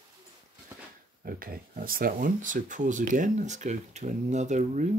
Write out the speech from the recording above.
Okay, that's that one. So pause again. Let's go to another room.